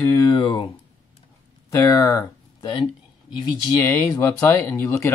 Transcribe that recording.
To the EVGA's website and you look it